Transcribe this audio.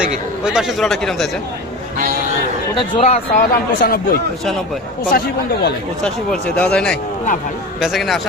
দেখি ওই পাশে জোড়াটা কিরম চাইছে? ওটা জোড়া চাওয়া দাম 95। 95। 85 পর্যন্ত বলে। 85 বলছে, দেওয়া যায় নাই? না ভাই। বেচা কিনা আসা।